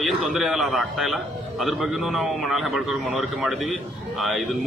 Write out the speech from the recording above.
ಏನು ತೊಂದರೆ ಅದಲ್ಲ, ಅದು ಆಗ್ತಾ ಇಲ್ಲ. ಅದ್ರ ಬಗ್ಗೆನೂ ನಾವು ಮೃಣಾಲ್ ಹೆಬ್ಬಾಳ್ಕರ್ ಮನವರಿಕೆ ಮಾಡಿದ್ವಿ. ಇದನ್ನ.